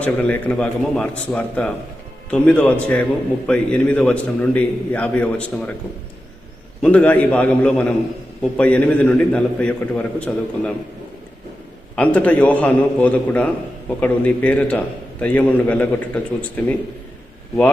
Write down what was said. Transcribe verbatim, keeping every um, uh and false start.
చెప్పిన లేఖన భాగము మార్కు సువార్త తొమ్మిదవ అధ్యాయము ముప్పై ఎనిమిదవ వచనం నుండి యాభై వచనం వరకు. ముందుగా ఈ భాగంలో మనం ముప్పై ఎనిమిది నుండి నలభై ఒకటి వరకు చదువుకుందాం. అంతటా యోహాను, బోధకుడా, ఒకడు నీ పేరిట దయ్యములను వెళ్ళగొట్టుట చూచితిమి.